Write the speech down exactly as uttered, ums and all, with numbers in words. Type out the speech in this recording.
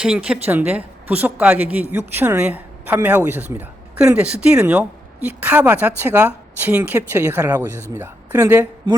체인 캡처인데 부속 가격이 육천 원에 판매하고 있었습니다. 그런데 스틸은요, 이 카바 자체가 체인 캡처 역할을 하고 있었습니다. 그런데